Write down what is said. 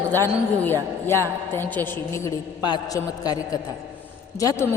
जाणून घेऊया या त्यांच्याशी निगडीत पाच चमत्कारी कथा, ज्या तुम्ही.